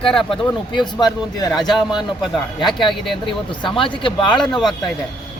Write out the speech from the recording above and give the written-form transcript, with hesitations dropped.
ಪದವನ್ನು ಉಪಯೋಗಿಸಬಾರ್ದು ಅಂತಿದ್ದಾರೆ. ಅಜಾಮ ಅನ್ನೋ ಪದ ಯಾಕೆ ಆಗಿದೆ ಅಂದರೆ ಇವತ್ತು ಸಮಾಜಕ್ಕೆ ಬಹಳ ನೋವಾಗ್ತಾ ಇದೆ.